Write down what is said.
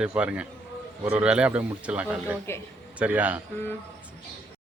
பாருங்க, ஒரு ஒரு வேலையை அப்படியே முடிச்சிடலாம் காலையில. ஓகே. சரியா? ம்.